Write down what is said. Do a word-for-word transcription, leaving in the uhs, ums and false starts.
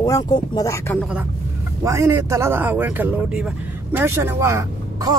Haweenku madax ka noqdaan, waa inay talada haweenka loo dhiiba. Meeshani waa.